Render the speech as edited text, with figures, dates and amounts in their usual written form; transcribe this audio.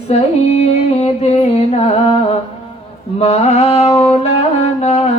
সাইয়্যিদিনা মাওলানা।